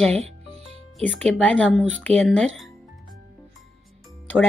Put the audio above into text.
जाए। इसके बाद हम उसके अंदर थोड़ा।